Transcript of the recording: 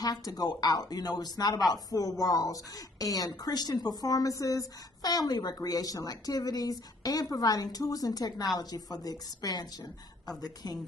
Have to go out. You know, it's not about four walls. And Christian performances, family recreational activities, and providing tools and technology for the expansion of the kingdom.